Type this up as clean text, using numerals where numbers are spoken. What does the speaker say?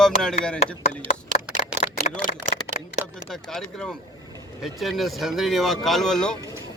నాయుడు గారు అని చెప్పి తెలియజేస్తున్నారు. ఈరోజు ఇంత పెద్ద కార్యక్రమం హెచ్ఎన్ఎస్ హంద్రీనీవా కాలువల్లో.